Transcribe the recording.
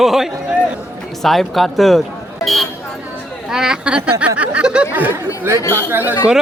होय साहेब खातत.